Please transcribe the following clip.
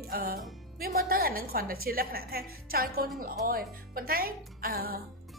វាមើលទៅអានឹងគ្រាន់តែជាលក្ខណៈថាចង់ឲ្យកូននឹងល្អឯងប៉ុន្តែ។